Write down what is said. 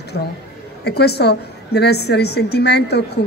E questo deve essere il sentimento.